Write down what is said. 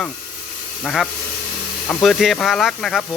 นะครับ อำเภอเทพารักษ์นะครับผม